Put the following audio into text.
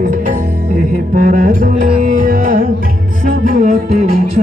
ଏହି ପରା ଦୁନିଆ ସବୁ ଅଟେ ମିଛ।